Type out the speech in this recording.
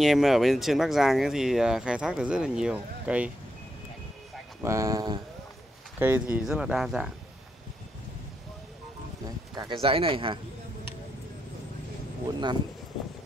Anh em ở bên trên Bắc Giang ấy thì khai thác được rất là nhiều cây và cây thì rất là đa dạng. Đây, cả cái dãy này hả? Uốn nắn.